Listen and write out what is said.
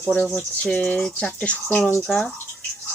পরে হচ্ছে 4টে শুকনো লঙ্কা।